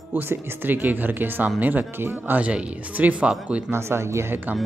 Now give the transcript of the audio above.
उस स्त्री के घर के सामने रख के आ जाइए। सिर्फ आपको इतना सा यह काम।